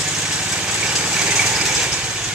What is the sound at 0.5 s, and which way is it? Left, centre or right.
Lawn mower, right.